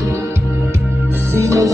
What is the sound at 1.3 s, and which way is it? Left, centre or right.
Music, right.